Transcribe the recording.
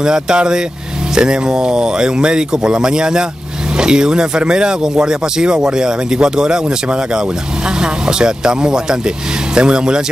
De la tarde, tenemos un médico por la mañana y una enfermera con guardia pasiva, guardia de las 24 horas, una semana cada una. Ajá. O sea, estamos bastante. Tenemos una ambulancia.